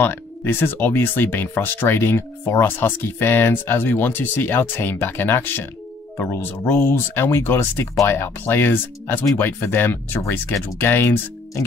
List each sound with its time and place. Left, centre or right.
0.0 s speech: left